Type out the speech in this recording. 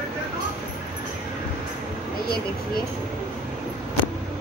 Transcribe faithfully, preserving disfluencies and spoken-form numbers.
ये देखिए।